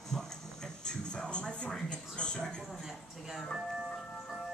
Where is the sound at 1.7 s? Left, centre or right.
Centre.